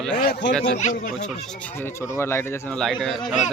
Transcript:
ঠিক আছে, ওই ছোটো ছোটো করে লাইট আছে, লাইটে।